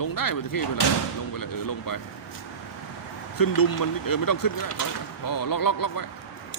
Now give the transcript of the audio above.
ลงได้มันจะเข้ไปเลยลงไปเลยเออลงไป ขึ้นดุมมันนิดเออไม่ต้องขึ้นก็ได้ถอยพอล็อกล็อกล็อกไว้